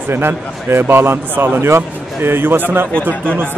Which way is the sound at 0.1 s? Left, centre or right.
Right.